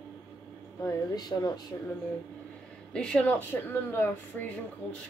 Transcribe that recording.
Oh, at least you're not sitting under. At least you're not sitting under a freezing cold.